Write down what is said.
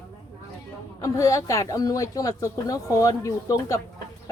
อำเภออากาศอำนวยจังหวัดสกลนครอยู่ตรงกับ